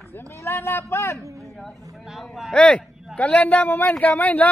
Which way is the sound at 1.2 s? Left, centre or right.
Right.